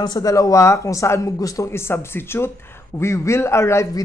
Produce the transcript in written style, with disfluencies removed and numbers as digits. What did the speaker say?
Sa dalawa, kung saan mo gustong i-substitute, we will arrive with